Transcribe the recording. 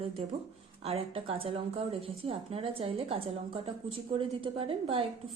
দেব। আর একটা কাঁচা লঙ্কাও রেখেছি, আপনারা চাইলে কাঁচা লঙ্কাটা কুচি করে দিতে পারেন বা একটু।